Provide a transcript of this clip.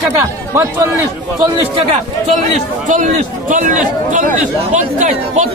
টাকা 45, 40 টাকা, 40 40 40 40 50।